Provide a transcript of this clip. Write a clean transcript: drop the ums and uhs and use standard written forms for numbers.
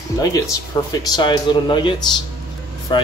Nuggets, perfect size little nuggets. Fry.